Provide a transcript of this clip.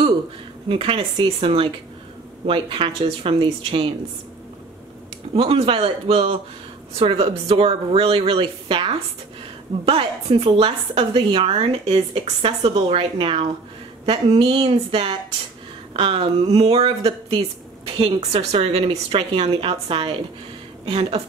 Ooh, you can kind of see some like white patches from these chains. Wilton's Violet will sort of absorb really, really fast, but since less of the yarn is accessible right now, that means that more of these pinks are sort of going to be striking on the outside. And of